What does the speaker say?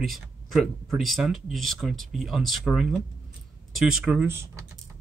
Pretty standard. You're just going to be unscrewing them. Two screws.